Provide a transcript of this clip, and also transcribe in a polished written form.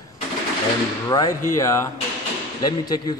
And right here, let me take you.